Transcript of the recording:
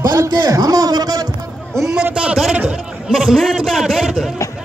بلکہ ہمہ وقت امت دا درد، مخلوق دا درد۔